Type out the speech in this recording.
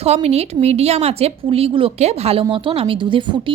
6 minute medium আছে পুলিগুলোকে ভালো মতন আমি দুধে ফুটিয়ে।